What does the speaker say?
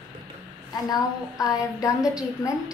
And now I've done the treatment.